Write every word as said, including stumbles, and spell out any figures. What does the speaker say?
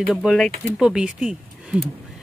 Double lights din po, beastie.